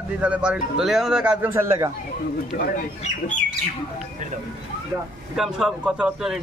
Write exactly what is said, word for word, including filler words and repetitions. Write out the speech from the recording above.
তাহলে বাড়ি চলে গেলাম, কাজ কাম সার লেখা। কাম সব কথাবার্তা।